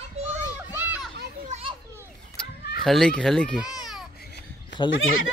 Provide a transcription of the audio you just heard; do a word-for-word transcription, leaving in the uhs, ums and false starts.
خليكي خليكي خليكي.